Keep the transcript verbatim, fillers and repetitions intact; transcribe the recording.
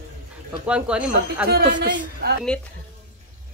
Pagkuan ko ani mag-antos ko init.